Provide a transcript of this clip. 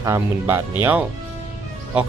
50,000 ဝၢတ်ႇၼႆယဝ်ႉ။ ဢေႃႈ